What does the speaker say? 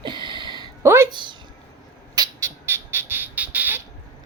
Uy!